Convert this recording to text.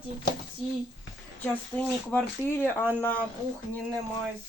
Тільки в цій частині квартири, а на кухні немає.